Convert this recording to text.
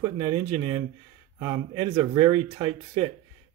Putting that engine in, it is a very tight fit.